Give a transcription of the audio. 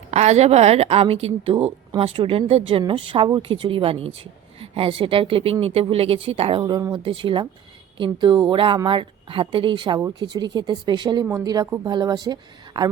আজ আবার আমি কিন্তু আমার স্টুডেন্টদের জন্য সাবুর খিচুড়ি বানিয়েছি। হ্যাঁ, সেটার ক্লিপিং নিতে ভুলে গেছি, তাড়াহুড়োর মধ্যে ছিলাম। কিন্তু ওরা আমার হাতের এই সাবুর খিচুড়ি খেতে স্পেশালি মন্দিরা খুব ভালোবাসে। আর